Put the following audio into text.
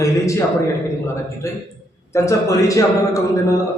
महिलेची आपण या ठिकाणी मुलाखत घेतोय. त्यांचा परिचय आपल्याला करून देणं.